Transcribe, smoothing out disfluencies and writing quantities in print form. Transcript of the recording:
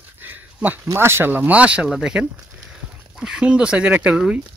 মাশাআল্লাহ মাশাআল্লাহ, দেখেন খুব সুন্দর সাইজের একটা রুই।